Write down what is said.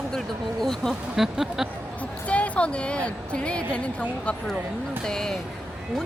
들도 보고. 국제에서는 delay 되는 경우가 별로 없는데.